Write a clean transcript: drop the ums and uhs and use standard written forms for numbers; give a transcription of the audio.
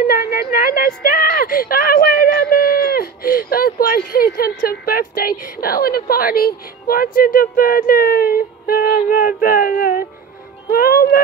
Birthday! I want a party! What's in the birthday? Oh my birthday! Oh my.